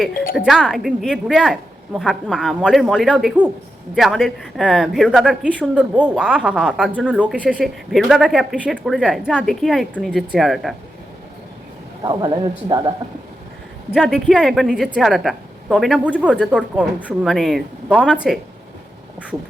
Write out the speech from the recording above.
তো যা একদিন গিয়ে ঘুরে আয়, মলের মলেরাও দেখুক যে আমাদের ভেরু দাদার কী সুন্দর বউ, আ হা হা, তার জন্য লোক এসে এসে ভেরু দাদাকে অ্যাপ্রিসিয়েট করে যায়। যা দেখি আয় একটু নিজের চেহারাটা, তাও ভালো হচ্ছে দাদা, যা দেখি আয় একবার নিজের চেহারাটা, তবে না বুঝবো যে তোর মানে দম আছে। অসভ্য।